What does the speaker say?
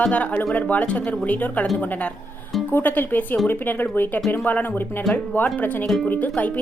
சுகாதார அலுவலர் பாலச்சந்தர் உள்ளிட்டோர் கலந்து கொண்டனர். கூட்டத்தில் பேசிய உறுப்பினர்கள் உள்ளிட்ட பெரும்பாலான உறுப்பினர்கள் வார்டு பிரச்சினைகள் குறித்து கைபேசி.